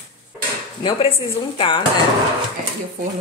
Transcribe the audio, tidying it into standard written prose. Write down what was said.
Não precisa untar, né? E o forno.